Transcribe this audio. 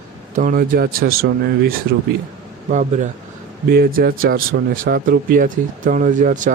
3620 રૂપિયા. બાબરા 2407 રૂપિયાથી 3000.